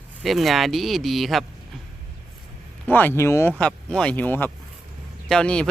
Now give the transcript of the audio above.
เล่มหญ้าดีดีครับ ง่วหิวครับง่วหิวครับ เจ้านี่